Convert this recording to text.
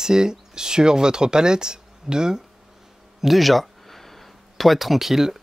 Sur votre palette de déjà, pour être tranquille.